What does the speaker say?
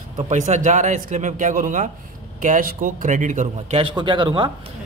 तो पैसा जा रहा है, इसके लिए मैं क्या करूँगा, कैश को क्रेडिट करूँगा। कैश को क्या करूँगा?